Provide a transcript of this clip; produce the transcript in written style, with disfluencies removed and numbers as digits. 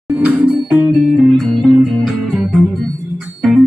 (no speech)